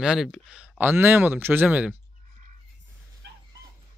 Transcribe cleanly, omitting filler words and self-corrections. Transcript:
Yani anlayamadım, çözemedim.